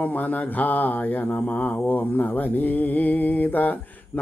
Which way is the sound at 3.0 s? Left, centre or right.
Left.